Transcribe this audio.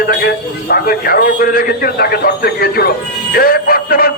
তাকে ঘেরাও করে রেখেছিল, তাকে ধরতে গিয়েছিল। এই বর্তমান।